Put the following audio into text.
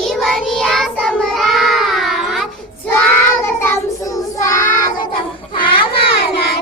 जीवनिया सम्राट, स्वागतम सुस्वागतम हा.